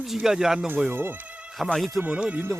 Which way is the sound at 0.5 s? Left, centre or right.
Right.